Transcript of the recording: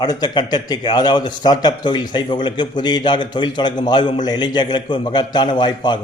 அடுத்த கட்டத்துக்கு, அதாவது ஸ்டார்ட் அப் தொழில் செய்பவர்களுக்கு, புதியதாக தொழில் தொடங்கும் ஆர்வமுள்ள இளைஞர்களுக்கு ஒரு மகத்தான வாய்ப்பாகும்.